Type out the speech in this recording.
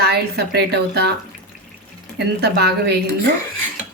Oil separate అవుతా ఎంత బాగా వేగిందో.